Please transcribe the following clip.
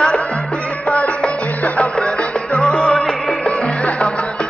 في طريق الحب من دوني، الحب.